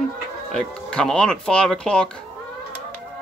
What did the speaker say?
They come on at 5 o'clock.